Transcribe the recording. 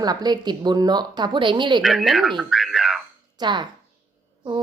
หรับเลขติดบนเนาะถ้าผู้ใดมีเลขแม่นๆนี่ เดินยาว จ้า โอ้